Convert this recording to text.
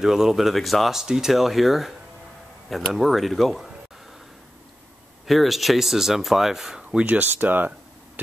Do a little bit of exhaust detail here, and then we're ready to go. Here is Chase's M5. We just did